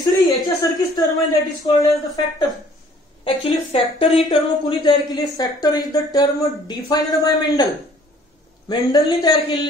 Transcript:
तिसरी याच्यासारखीच टर्म आहे, that is called as the factor. Actually factor he term कोणी तयार केली? Factor is the term defined by Mendel. मेंडलनी तयार केलेली.